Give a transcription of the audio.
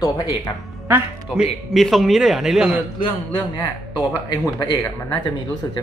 ตัวพระเอกครับ ฮะ ตัวพระเอก มีทรงนี้ด้วยเหรอในเรื่อง คือเรื่องเนี้ยตัวไอหุ่นพระเอกอ่ะมันน่าจะมีรู้สึกจะ